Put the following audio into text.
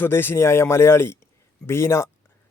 സ്വദേശിനിയായ മലയാളി ബീന.